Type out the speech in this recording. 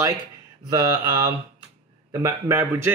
Like the Marabou.